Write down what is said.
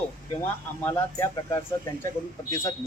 तेव्हा आम्हाला त्या प्रकारचं त्यांच्याकडून प्रतिसाद.